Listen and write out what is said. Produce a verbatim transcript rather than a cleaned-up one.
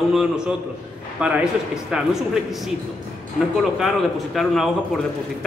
Uno de nosotros. Para eso es que está, no es un requisito, no es colocar o depositar una hoja por depositar.